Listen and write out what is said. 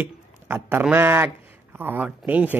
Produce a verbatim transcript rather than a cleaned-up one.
खतरनाक। टेन्शन।